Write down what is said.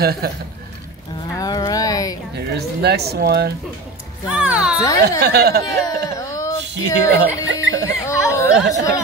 All right. Here's the next one. Oh, Kioli. Oh.